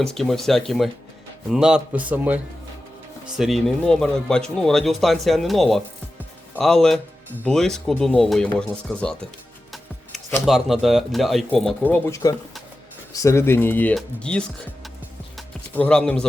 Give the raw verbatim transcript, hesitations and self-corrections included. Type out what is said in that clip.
Японськими всякими надписами. Серійний номер, як бачимо. Ну, радіостанція не нова, але близько до нової, можна сказати. Стандартна для- для Icom коробочка. Всередині є диск з програмним.